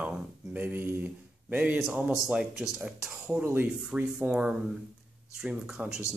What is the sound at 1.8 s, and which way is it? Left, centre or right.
Speech, centre.